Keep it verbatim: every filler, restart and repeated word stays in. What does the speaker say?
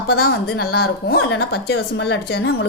அப்போ தான் வந்து நல்லாயிருக்கும். இல்லைன்னா பச்சை ஸ்மெல் அடிச்சதுன்னா உங்களுக்கு.